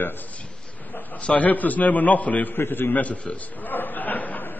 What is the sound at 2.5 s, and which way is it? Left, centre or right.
Speech, left.